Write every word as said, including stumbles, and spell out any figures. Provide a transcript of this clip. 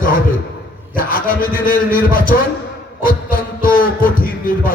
হবে যে আগামী দিনের নির্বাচন অত্যন্ত কঠিন নির্বাচন।